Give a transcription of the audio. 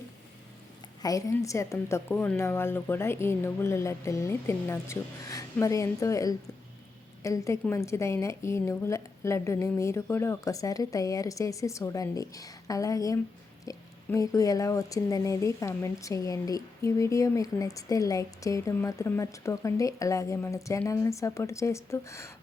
Iron శాతం తక్కువ ఉన్న వాళ్ళు కూడా ఈ నువ్వుల లడ్డూల్ని తినచ్చు. మరి ఎంతో హెల్త్కి మంచిదైన ఈ నువ్వుల లడ్డుని మీరు కూడా ఒకసారి తయారు చేసి చూడండి. అలాగే మీకు ఎలా వచ్చిందనేది కామెంట్ చేయండి. ఈ వీడియో మీకు నచ్చితే లైక్ చేయడం మాత్రం మర్చిపోకండి. అలాగే మన ఛానల్ని సపోర్ట్ చేస్తూ.